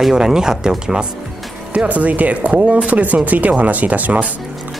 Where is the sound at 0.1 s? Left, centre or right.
Centre.